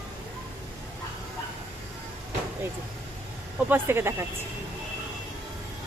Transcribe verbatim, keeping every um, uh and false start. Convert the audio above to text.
এই যে ওপাশ থেকে দেখাচ্ছি।